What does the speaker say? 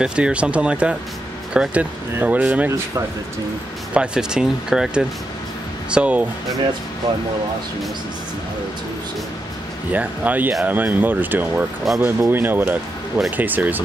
50 or something like that? Corrected? Yeah, or what did it make? It was 515. 515 corrected. So I mean, that's probably more loss, you know, since it's an auto too. So yeah, yeah. I mean, motor's doing work, but we know what a K series.